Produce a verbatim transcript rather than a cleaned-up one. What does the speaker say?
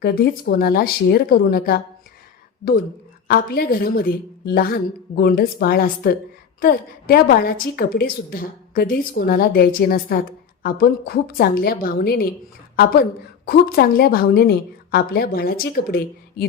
कधीच कोणाला शेअर करू नका. दोन, आपल्या घरामध्ये लहान गोंडस बाळ असतं, तर त्या बाळाची कपडेसुद्धा कधीच कोणाला द्यायचे नसतात. आपण खूप चांगल्या भावनेने आपण खूप चांगल्या भावनेने आपल्या बाळाचे कपडे.